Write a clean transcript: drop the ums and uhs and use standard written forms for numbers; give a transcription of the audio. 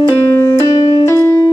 (no speech)